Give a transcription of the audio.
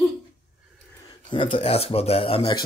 I'm gonna have to ask about that.